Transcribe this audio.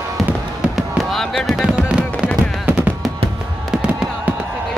आम के डंडे थोड़े थोड़े।